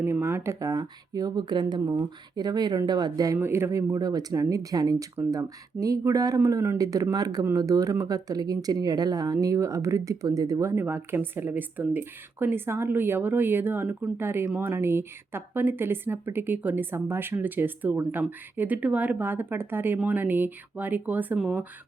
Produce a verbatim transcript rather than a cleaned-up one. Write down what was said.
మాటగా యోబు గ్రంథము ఇరవై రెండవ అధ్యాయము ఇరవై మూడవ వచనాన్ని ధ్యానించుకుందాం. నీ గుడారములో నుండి దుర్మార్గమును దూరముగా తొలగించిన ఎడల నీవు అభివృద్ధి పొందెదువు అని వాక్యం సెలవిస్తుంది. కొన్నిసార్లు ఎవరో ఏదో అనుకుంటారేమోనని తప్పని తెలిసినప్పటికీ కొన్ని సంభాషణలు చేస్తూ ఉంటాం. ఎదుటివారు బాధపడతారేమోనని వారి కోసము.